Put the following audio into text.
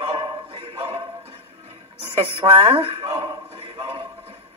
Ce soir.